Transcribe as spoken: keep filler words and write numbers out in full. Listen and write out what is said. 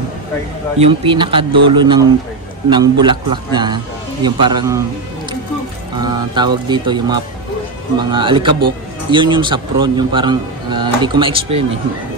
Yung pinakadulo ng ng bulaklak niya, yung parang uh, tawag dito, yung mga mga alikabok, yun yung saffron, yung parang uh, di ko ma-explain eh.